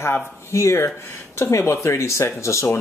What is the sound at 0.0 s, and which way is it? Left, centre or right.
A man's voice, left.